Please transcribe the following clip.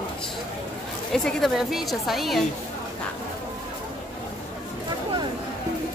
Esse aqui também é 20, a sainha? Isso. Tá. Tá quanto?